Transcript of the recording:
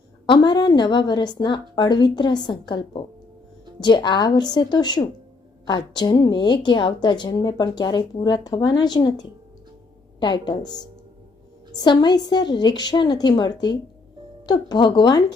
અમારા નવા વર્ષના અળવિતરા સંકલ્પો, જે આ વર્ષે તો શું, આ જન્મે કે આવતા જન્મે પણ ક્યારેય પૂરા થવાના જ નથી. ટાઇટલ્સ: સમયસર રિક્ષા નથી મળતી તો ભગવાન.